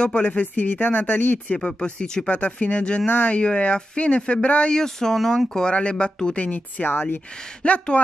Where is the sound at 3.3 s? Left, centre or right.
Left.